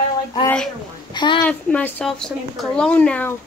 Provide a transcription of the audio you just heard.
I have myself some cologne now.